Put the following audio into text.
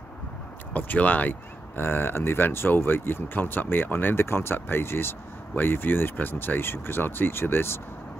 of July and the event's over, you can contact me on any of the contact pages where you're viewing this presentation, because I'll teach you this.